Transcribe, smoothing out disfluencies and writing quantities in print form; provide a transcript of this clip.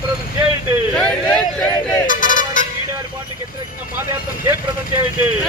చేయండి. ఈడేరు పార్టీకి వ్యతిరేకంగా పాదయాత్ర జయప్రదం చేయండి.